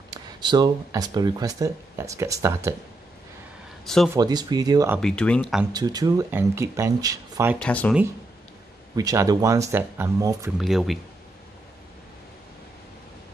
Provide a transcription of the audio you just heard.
So as per requested, let's get started. So for this video, I'll be doing AnTuTu and Geekbench 5 tests only, which are the ones that I'm more familiar with.